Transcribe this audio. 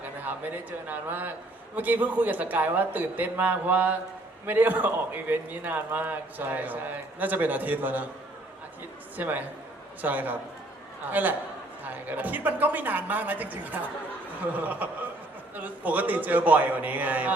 กันนะครับ ไม่ได้เจอนานมาก เมื่อกี้เพิ่งคุยกับสกายว่าตื่นเต้นมากเพราะว่าไม่ได้มาออกอีเวนต์นี้นานมาก ใช่ครับ ใช่ น่าจะเป็นอาทิตย์แล้วนะ อาทิตย์ใช่ไหม ใช่ครับ อ่ะ ใช่แหละ ใช่ก็ได้ อาทิตย์มันก็ไม่นานมากนะจริงๆแล้ว ปกติเจอบ่อยกว่านี้ไง